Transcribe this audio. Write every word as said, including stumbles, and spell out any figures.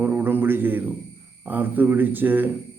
അവർ ഉടമ്പടി ചെയ്തു. ആർത്തുവിളിച്ച്.